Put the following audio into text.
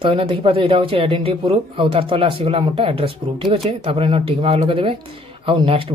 ତ ଏଇନା ଦେଖିପାରୁଥିବେ, ଏଇଟା ହଉଛି ଆଇଡେଣ୍ଟିଟି ପ୍ରୁଫ୍, ଆଉ ତାର ତଲେ ଆସିଗଲା ଆମରଟା ଆଡ୍ରେସ୍ ପ୍ରୁଫ୍, ଠିକ୍ ଅଛେ। ତାପରେ ଏନ ଟିକ୍ ମାର୍କ ଲଗେଇଦେବେ ଆଉ ନେକ୍ସଟ।